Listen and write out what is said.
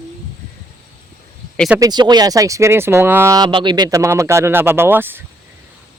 Eh sa page kuya, sa experience mo, mga bago ibenta, mga magkano na babawas?